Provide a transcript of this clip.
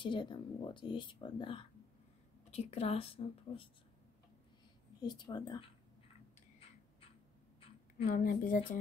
Рядом вот есть вода. Прекрасно просто. Есть вода. Нужно обязательно.